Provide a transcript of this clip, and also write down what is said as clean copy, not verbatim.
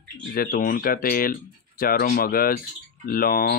जैतून का तेल, चारों मगज़, लौंग।